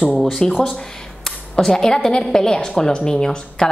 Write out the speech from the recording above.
Sus hijos. O sea, era tener peleas con los niños. Cada